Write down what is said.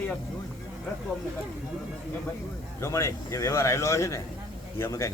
રસ્તો અમને કરી. જો મળે જે વ્યવહાર આવેલો હશે ને એ અમે કઈ.